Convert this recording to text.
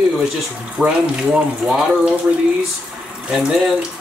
Do is just run warm water over these, and then